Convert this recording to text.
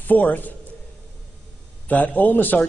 Fourth, that Olmesartan